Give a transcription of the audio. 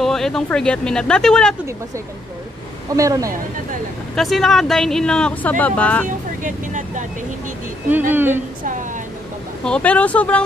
Itong Forget Me Not. Dati wala to, di ba, second floor? O meron na yan? Meron na talaga. Kasi naka-dine in lang ako sa baba. Pero kasi yung Forget Me Not dati, hindi dito. Nandun sa ano, baba. Oo, pero sobrang